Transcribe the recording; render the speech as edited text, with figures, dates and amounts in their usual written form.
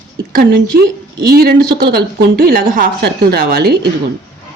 ఇక్కడ నుంచి ఈ రెండు సుక్కలు కలుపుకుంటూ ఇలాగ హాఫ్ సర్కిల్ రావాలి. ఇదిగోండి.